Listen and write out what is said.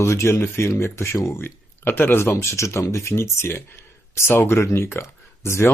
Oddzielny film, jak to się mówi. A teraz wam przeczytam definicję psa ogrodnika.